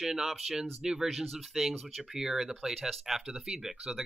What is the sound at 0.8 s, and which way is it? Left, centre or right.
Speech, right.